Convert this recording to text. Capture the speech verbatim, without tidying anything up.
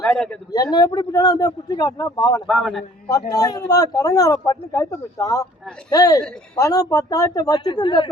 என்ன எப்படி பிடிச்சாலும் வந்து புடிச்சு காட்டினா பாவனை. பாவனை. பத்தாயிரம் ரூபாய் கடங்கார பட்டுன்னு கைத்து பிடிச்சான். டேய், பணம் பத்தாயிரத்தை வச்சுட்டு இந்த.